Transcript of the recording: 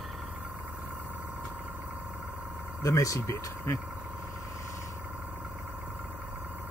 The messy bit.